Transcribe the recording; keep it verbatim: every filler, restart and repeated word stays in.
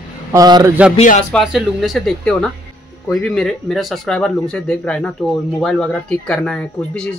और जब भी आसपास से लुंगने से देखते हो ना, कोई भी मेरे मेरा सब्सक्राइबर लुंग से देख रहा है ना, तो मोबाइल वगैरह ठीक करना है, कुछ भी चीज़।